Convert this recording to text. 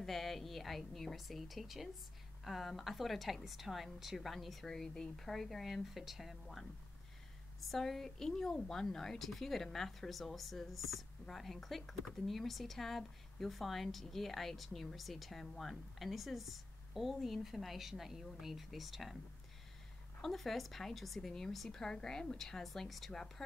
There, Year 8 numeracy teachers. I thought I'd take this time to run you through the program for Term 1. So in your OneNote, if you go to Math Resources, right-hand click, look at the Numeracy tab, you'll find Year 8 Numeracy Term 1. And this is all the information that you will need for this term. On the first page, you'll see the Numeracy program, which has links to our